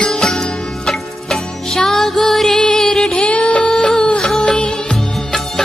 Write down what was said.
সাগরের ঢেউ হয়ে।